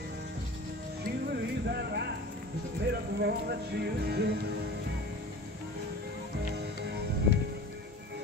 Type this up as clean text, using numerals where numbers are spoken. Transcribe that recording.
She believes that life is made up of all that she used to.